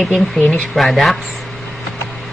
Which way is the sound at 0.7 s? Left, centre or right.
Centre.